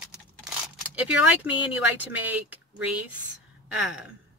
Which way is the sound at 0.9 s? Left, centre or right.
Centre.